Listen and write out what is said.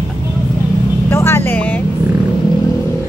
Hello, Alex.